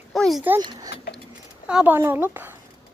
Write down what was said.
O yüzden abone olup.